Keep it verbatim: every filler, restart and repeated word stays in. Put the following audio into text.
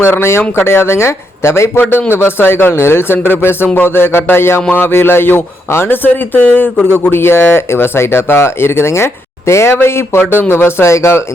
நிர்ணயம் கிடையாதுங்க. தேவைப்படும் விவசாயிகள் நேரில் சென்று பேசும்போது கட்டாயமா விலையும் அனுசரித்து கொடுக்கக்கூடிய விவசாயிட்ட தான் இருக்குதுங்க. தேவைப்படும் விவசாயிகள்.